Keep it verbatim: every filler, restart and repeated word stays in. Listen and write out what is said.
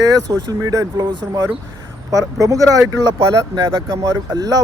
Social media ഇൻഫ്ലുവൻസർമാരും പ്രമുഖരായിട്ടുള്ള പല നേതാക്കന്മാരും എല്ലാവരും.